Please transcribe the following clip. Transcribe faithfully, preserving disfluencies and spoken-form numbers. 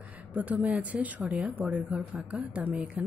প্রথমে আছে সরেয়া, পরের ঘর ফাঁকা, তা আমি এখানে।